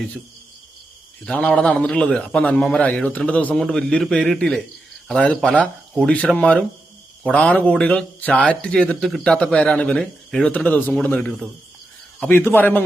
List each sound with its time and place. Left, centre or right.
1.2 s a man's voice: centre
5.5 s speech: centre
6.1 s a man's voice: centre
10.5 s a man's voice: left